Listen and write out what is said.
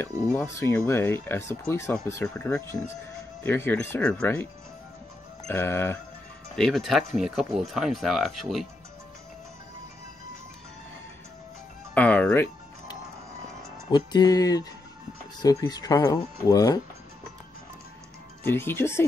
Lost on your way, ask the police officer for directions. They're here to serve, right? They've attacked me a couple of times now, actually. Alright. What did Sophie's trial? What? Did he just say